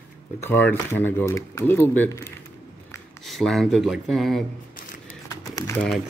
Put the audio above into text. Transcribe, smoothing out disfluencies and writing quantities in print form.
The cards kind of go like a little bit slanted like that. Back.